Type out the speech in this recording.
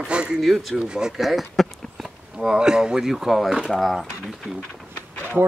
Fucking YouTube, okay? Well, what do you call it? YouTube.